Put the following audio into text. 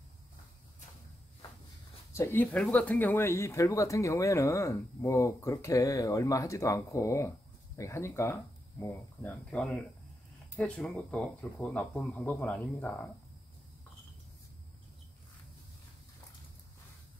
자, 이 밸브 같은 경우에는 뭐 그렇게 얼마 하지도 않고 하니까 뭐 그냥 교환을 해 주는 것도 결코 나쁜 방법은 아닙니다.